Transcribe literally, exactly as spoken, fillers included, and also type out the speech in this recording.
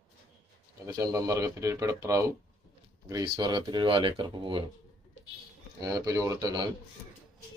അത് ചെമ്പൻ വർഗത്തിലൊരു പിടപ്രാവും ഗ്രീസ് വർഗത്തിലൊരു വാലേക്കറുപ്പ് പൂവനും. അങ്ങനെ ഇപ്പോൾ ചോറിട്ടേക്കണത്.